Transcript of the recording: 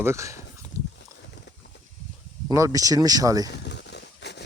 Bunlar biçilmiş hali.